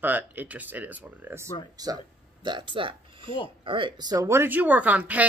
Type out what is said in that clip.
But it is what it is. Right. So that's that. Cool. All right. So what did you work on, Pam?